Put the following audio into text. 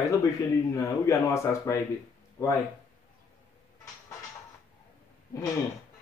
Sɛ wobɛhwɛ ne nyinaa, wowia na wasubscribe. Why?